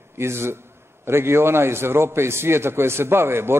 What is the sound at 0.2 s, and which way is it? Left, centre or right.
A man's voice, right.